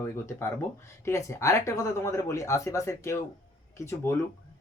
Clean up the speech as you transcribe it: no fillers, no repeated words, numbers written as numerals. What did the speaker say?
এগোতে পারবো, ঠিক আছে। আর একটা কথা তোমাদের বলি, আশেপাশের কেউ কিছু বলুক।